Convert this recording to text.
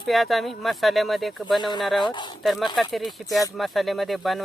आज आम्ही मसाल्यामध्ये बनवणार आहोत. तर मकाची रेसिपी आज मसाल्यामध्ये.